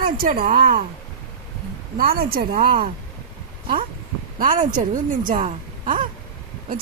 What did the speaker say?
వచ్చాడా? నాన్న వచ్చాడా? నాన్న వచ్చాడు ఊరి నుంచా?